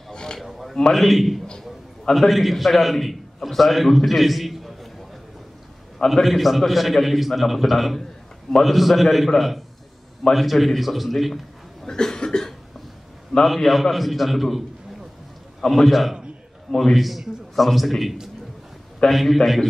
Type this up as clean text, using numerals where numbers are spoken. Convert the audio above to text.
మళ్ళీ అందరికీ కృష్ణ గారిని ఒకసారి గుర్తు చేసి అందరికీ సంతోషాన్ని కలిగిస్తుందని నమ్ముతున్నాను. మధుసూదన్ గారికి కూడా మంచి పేరు తీసుకొస్తుంది. నాకు ఈ అవకాశం ఇచ్చినందుకు అంబుజా మూవీస్ సంస్థకి thank you, thank you.